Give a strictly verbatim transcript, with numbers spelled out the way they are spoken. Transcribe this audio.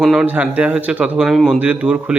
যখন আমার ঝাড় দেওয়া হচ্ছে ততক্ষণ আমি মন্দিরের দুয়ার খুলে।